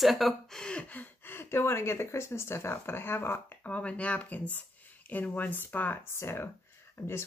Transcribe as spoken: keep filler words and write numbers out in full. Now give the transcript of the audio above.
So don't want to get the Christmas stuff out, but I have all, all my napkins in one spot. So I'm just